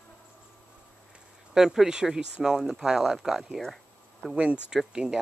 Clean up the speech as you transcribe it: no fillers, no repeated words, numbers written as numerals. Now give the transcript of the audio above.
But I'm pretty sure he's smelling the pile I've got here. The wind's drifting down.